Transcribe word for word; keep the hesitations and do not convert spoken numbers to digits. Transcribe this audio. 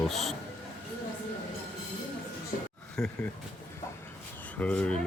Olsun. Şöyle.